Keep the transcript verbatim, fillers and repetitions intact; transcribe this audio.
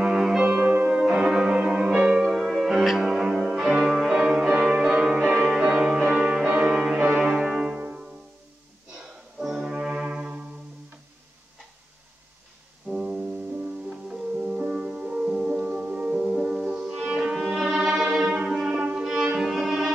(no speech)